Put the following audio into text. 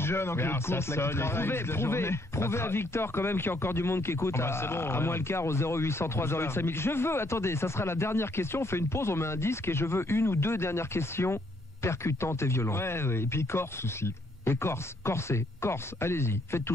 Jeune en Merde, ça sonne. Prouvez à Victor quand même qu'il y a encore du monde qui écoute Ah bah, c'est bon, ouais. à moins le quart au 0800 308 5000. Je veux, attendez, ça sera la dernière question. On fait une pause, on met un disque et je veux une ou deux dernières questions percutantes et violentes. Ouais, et puis Corse aussi. Et Corse, Corsé, Corse, allez-y, faites tout.